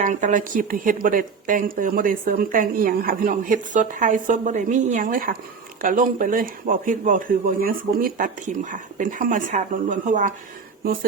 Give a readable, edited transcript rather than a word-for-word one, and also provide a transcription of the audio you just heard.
แต่ละคลิปที่เฮ็ดบ่ได้แต่งเติมบ่ได้เสริมแต่งอีหยังค่ะพี่น้องเฮ็ดสดถ่ายสดบ่ได้มีอีหยังเลยค่ะก็ลงไปเลยเว้าผิดเว้าถูกเว้าหยังสิบ่มีตัดถิ่มค่ะ เป็นธรรมชาติล้วนๆเพราะว่าหนู